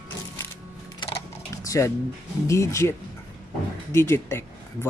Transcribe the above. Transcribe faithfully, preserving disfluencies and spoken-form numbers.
It's a Digit Digitech.